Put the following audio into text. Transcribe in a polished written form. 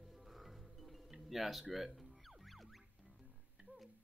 Yeah, screw it.